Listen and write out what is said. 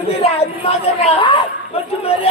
மட்டுமே.